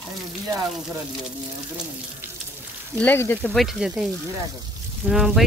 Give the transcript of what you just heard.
एहिमे बिया उखड़ल यऽ ऊपरे मे। लागि जेतै, बैठ जेतै। गिरा कऽ। हँ, बैठ।